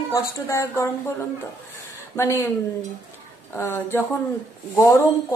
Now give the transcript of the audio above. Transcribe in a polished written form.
কষ্টদায়ক গরম বলুন তো, মানে যখন গরম।